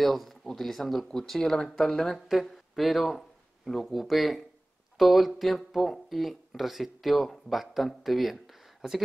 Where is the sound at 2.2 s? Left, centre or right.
Centre.